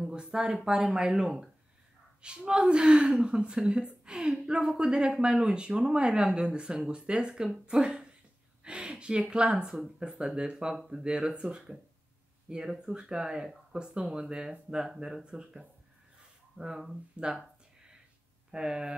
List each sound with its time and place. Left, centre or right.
0.1 s a woman's voice: centre
18.5 s a woman's voice: centre